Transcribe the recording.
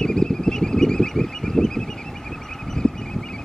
(no speech)